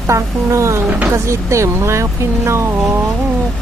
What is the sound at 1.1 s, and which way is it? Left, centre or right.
Speech, right.